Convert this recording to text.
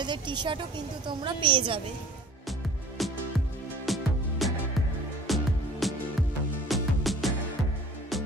টি শার্টও কিন্তু তোমরা পেয়ে যাবে।